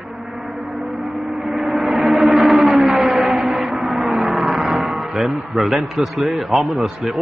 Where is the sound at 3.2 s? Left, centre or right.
Centre.